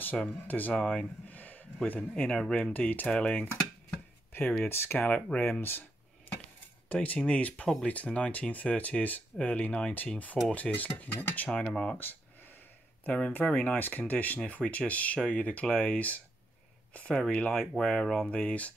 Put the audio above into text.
Awesome design with an inner rim detailing, period scallop rims, dating these probably to the 1930s, early 1940s, looking at the china marks. They're in very nice condition if we just show you the glaze. Very light wear on these.